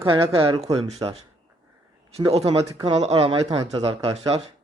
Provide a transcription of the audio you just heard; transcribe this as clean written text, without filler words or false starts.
Kaynak ayarı koymuşlar. Şimdi otomatik kanal aramayı tanıtacağız arkadaşlar.